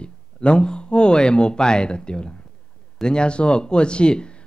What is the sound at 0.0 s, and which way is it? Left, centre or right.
Speech, centre.